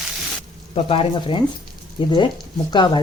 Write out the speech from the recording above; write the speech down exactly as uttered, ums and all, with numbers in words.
இப்போ பாருங்கள் ஃப்ரெண்ட்ஸ், இது முக்கால்.